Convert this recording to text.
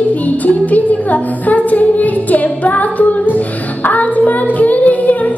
Piti, piti,